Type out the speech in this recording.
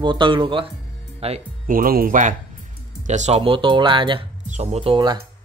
Vô tư luôn các bác. Đấy, nguồn nó nguồn vàng. Và sò Motorola nha, sò Motorola.